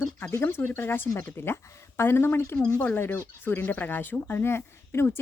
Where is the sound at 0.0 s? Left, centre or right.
Left.